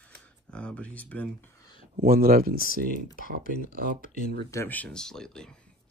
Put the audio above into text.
But he's been one that I've been seeing popping up in redemptions lately.